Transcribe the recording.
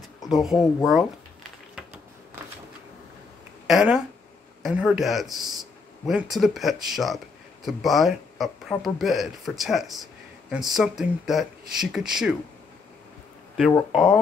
The whole world? Anna and her dad went to the pet shop to buy a proper bed for Tess and something that she could chew. They were all